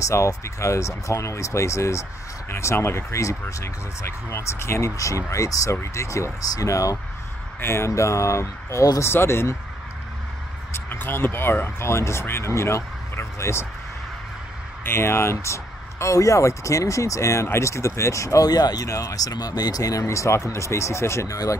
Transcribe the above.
Myself because I'm calling all these places and I sound like a crazy person because it's like, who wants a candy machine, right? It's so ridiculous, you know? And all of a sudden, I'm calling the bar. I'm calling just random, you know, whatever place. And, oh yeah, like the candy machines? And I just give the pitch. Oh yeah, you know, I set them up, maintain them, restock them. They're space efficient, no